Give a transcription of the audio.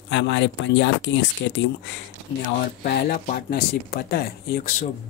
हमारे पंजाब किंग्स के टीम ने। और पहला पार्टनरशिप पता है 100।